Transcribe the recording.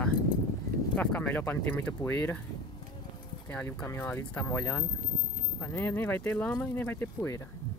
Pra ficar melhor, pra não ter muita poeira. Tem ali o caminhão ali que tá molhando. Nem vai ter lama e nem vai ter poeira.